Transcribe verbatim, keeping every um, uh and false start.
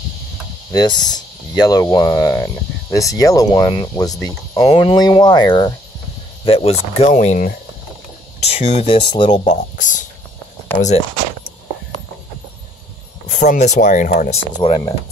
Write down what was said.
This yellow one. This yellow one was the only wire that was going to this little box. That was it. From this wiring harness is what I meant.